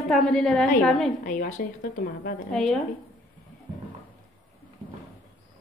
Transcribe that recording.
تعملي لها الآن؟ أيوه. كامل. أيوه، عشان يختلطوا مع بعض الآن. أيوه. شوفي.